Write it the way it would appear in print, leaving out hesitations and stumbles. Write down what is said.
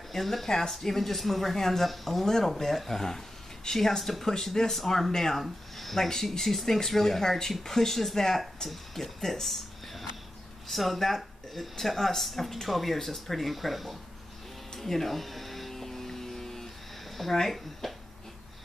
In the past, even just move her hands up a little bit, she has to push this arm down. Like she thinks really hard. She pushes that to get this. So that, to us, after 12 years, is pretty incredible, you know. Right?